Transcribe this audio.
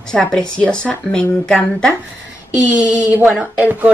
O sea, preciosa, me encanta. Y bueno, el